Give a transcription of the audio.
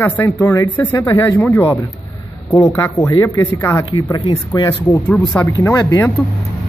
Gastar em torno aí de R$ 60 de mão de obra. Colocar a correia, porque esse carro aqui, para quem conhece o Gol Turbo, sabe que não é bento.